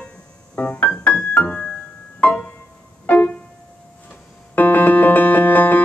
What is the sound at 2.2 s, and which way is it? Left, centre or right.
Music, left.